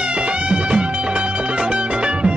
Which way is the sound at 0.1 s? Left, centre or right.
Right.